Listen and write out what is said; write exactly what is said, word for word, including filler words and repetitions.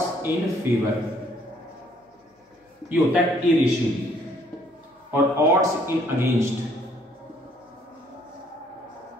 In favour ये होता है ए रेशियो बी, और odds in against.